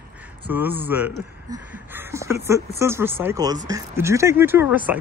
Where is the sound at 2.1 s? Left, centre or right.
Centre.